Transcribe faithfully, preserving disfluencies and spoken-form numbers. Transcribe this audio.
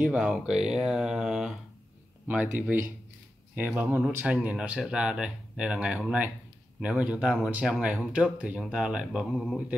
Vào cái uh, My ti vi thì bấm vào nút xanh thì nó sẽ ra đây. Đây là ngày hôm nay. Nếu mà chúng ta muốn xem ngày hôm trước thì chúng ta lại bấm cái mũi tên.